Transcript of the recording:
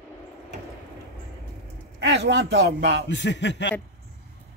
That's what I'm talking about.